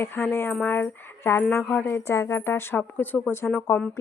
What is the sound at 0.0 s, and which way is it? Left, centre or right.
A woman's voice, left.